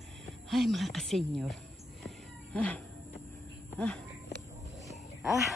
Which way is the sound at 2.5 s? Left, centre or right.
Centre.